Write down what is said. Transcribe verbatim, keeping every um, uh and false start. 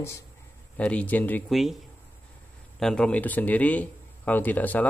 Dari Jendrique. Dan ROM itu sendiri kalau tidak salah.